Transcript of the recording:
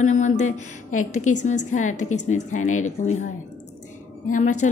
মধ্যে একটা কিশমিশ খায়, একটা কিশমিশ খায় না, এরকমই হয়। আমরা।